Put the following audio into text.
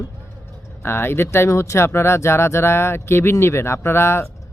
ঈদের টাইমে হচ্ছে আপনারা যারা যারা কেবিন নেবেন, আপনারা।